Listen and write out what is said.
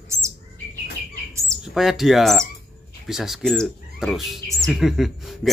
Supaya dia bisa skill terus. Nggak.